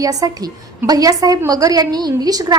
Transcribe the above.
यासाठी भैयासाहेब मगर यांनी इंग्लिश.